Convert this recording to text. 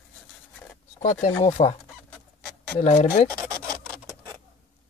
Scoatem mufa de la airbag.